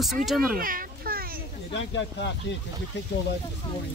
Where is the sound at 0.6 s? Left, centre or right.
Right.